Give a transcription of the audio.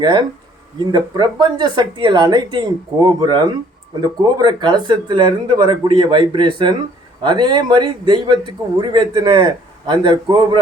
இந்த பிரபஞ்ச சக்திகள் அனைத்தையும் கோபுரம், அந்த கோபுர கலசத்திலிருந்து வரக்கூடிய வைப்ரேஷன், அதே மாதிரி தெய்வத்துக்கு உருவேத்தின அந்த கோபுரம்.